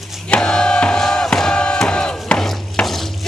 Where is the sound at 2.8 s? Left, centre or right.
Centre.